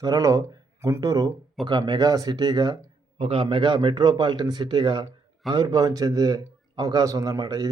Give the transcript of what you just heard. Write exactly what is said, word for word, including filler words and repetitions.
త్వరలో గుంటూరు ఒక మెగా సిటీగా, ఒక మెగా మెట్రోపాలిటన్ సిటీగా ఆవిర్భావం చెందే అవకాశం ఉందన్నమాట. ఇది.